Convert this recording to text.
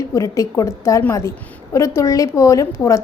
പുരട്ടിക്കൊടുത്താൽ മതി. ഒരു തുള്ളി പോലും പുറത്ത്.